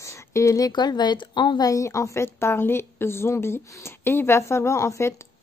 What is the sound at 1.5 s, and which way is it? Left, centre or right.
Speech, left.